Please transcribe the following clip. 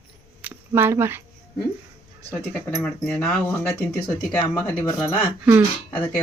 ಮಾಡಿ ಮಾಡಿ. ಸೌತಿಕಾಯಿ ಪಲ್ಯ ಮಾಡ್ತೀನಿ. ನಾವು ಹಂಗೆ ತಿಂತೀವಿ ಸೌತಿಕಾಯಿ, ಅಮ್ಮ ಅಲ್ಲಿ ಬರಲ್ಲ. ಅದಕ್ಕೆ.